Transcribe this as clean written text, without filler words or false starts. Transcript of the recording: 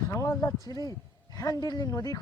হামালদার ছেলে হ্যান্ডেল নিয়ে নদী।